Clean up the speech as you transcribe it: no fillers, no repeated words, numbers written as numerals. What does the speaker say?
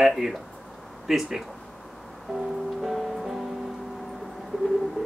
هائلة. Peace ليكم.